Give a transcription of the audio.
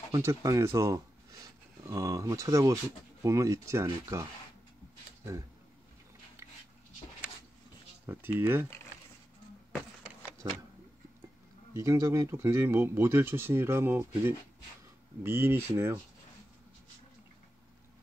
헌책방에서 한번 찾아보면 있지 않을까. 예. 자, 뒤에 자, 이경 작가님 또 굉장히 뭐 모델 출신이라 뭐 굉장히 미인이시네요.